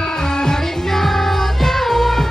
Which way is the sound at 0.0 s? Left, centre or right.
Centre.